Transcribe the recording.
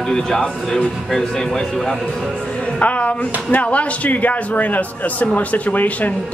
Do the job today. We prepare the same way, see what happens. Now, last year you guys were in a similar situation.